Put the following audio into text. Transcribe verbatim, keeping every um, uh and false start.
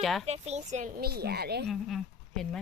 จ้ะ Det finns en mer. อืมอืมเห็นไหม?